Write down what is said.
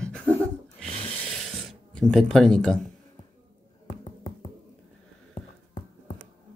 지금 108이니까.